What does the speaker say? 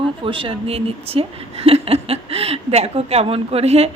প্রসাদ নিয়ে নিচ্ছে। দেখো কেমন করে।